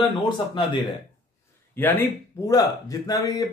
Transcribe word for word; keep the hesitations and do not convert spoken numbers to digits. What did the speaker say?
Notes अपना दे रहे हैं, यानी पूरा जितना भी ये।